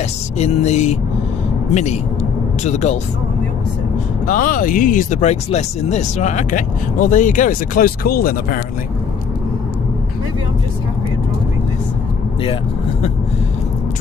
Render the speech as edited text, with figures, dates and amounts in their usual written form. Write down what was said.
Less in the Mini to the Golf. Oh, I'm the opposite. Ah, you use the brakes less in this. Right, okay. Well, there you go. It's a close call then, apparently. Maybe I'm just happier driving this. Yeah.